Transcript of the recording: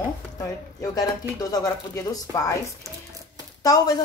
Então, eu garanti dois agora pro Dia dos Pais. Talvez eu